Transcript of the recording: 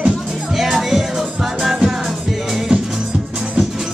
E avelo pa la grande.